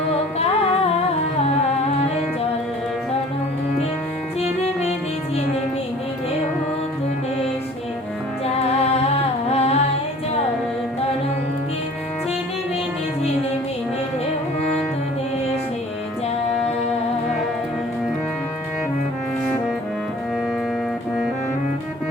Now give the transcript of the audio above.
কায়। জল তরঙ্গে ঝিলিমিলি ঝিলিমিলি ঢেউ তুলে সে যায়। জল তরঙ্গে ঝিলিমিলি ঝিলিমিলি ঢেউ তুলে সে যায়।